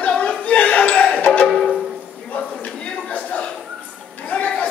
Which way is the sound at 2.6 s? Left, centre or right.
Left.